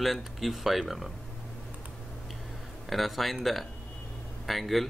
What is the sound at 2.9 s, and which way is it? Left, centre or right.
Speech, centre.